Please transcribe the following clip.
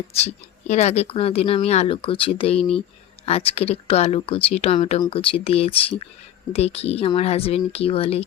এর আগে কোনো দিন আমি আলু কুচি দেইনি, আজকের একটু আলু কুচি টমেটো কুচি দিয়েছি। দেখি আমার হাজবেন্ড কী বলে।